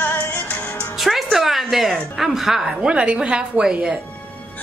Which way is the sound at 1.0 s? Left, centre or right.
Centre.